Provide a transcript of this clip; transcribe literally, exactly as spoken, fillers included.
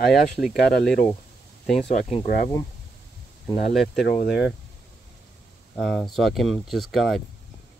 I actually got a little thing so I can grab them, and I left it over there, uh, so I can just kind of.